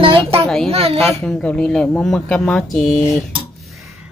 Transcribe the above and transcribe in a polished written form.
Lại cái chúng cầu đi lại mong cái máu chị.